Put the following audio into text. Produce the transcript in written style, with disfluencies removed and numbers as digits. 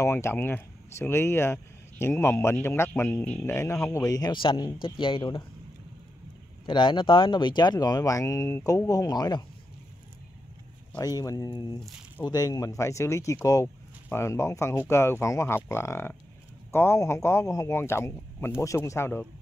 Quan trọng nha, xử lý những mầm bệnh trong đất mình để nó không có bị héo xanh, chết dây đồ đó. Chứ để nó tới nó bị chết rồi mấy bạn cứu cũng không nổi đâu. Bởi vì mình ưu tiên mình phải xử lý chi cô và mình bón phân hữu cơ, phân hóa học là có không có cũng không quan trọng, mình bổ sung sao được.